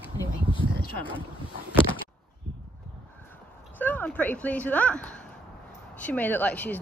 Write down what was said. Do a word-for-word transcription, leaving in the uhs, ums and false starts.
Anyway, let's try them on. So I'm pretty pleased with that. She may look like she's